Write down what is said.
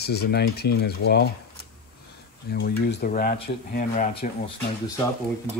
This is a 19 as well. And we'll use the ratchet, hand ratchet, and we'll snug this up, or we can